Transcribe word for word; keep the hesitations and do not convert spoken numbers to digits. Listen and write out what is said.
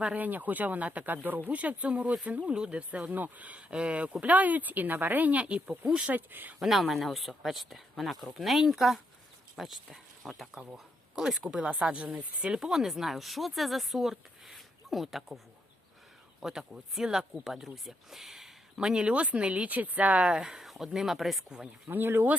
Варення, хоча вона така дорогуща в цьому році, ну, люди все одно е, купляють і на варення, і покушать. Вона у мене ось, бачите, вона крупненька. Бачите, отака во. Колись купила саджанець в сільпо, не знаю, що це за сорт. Ну, отакову. Отаку, ціла купа, друзі. Моніліоз не лічиться одним оприскуванням. Моніліоз.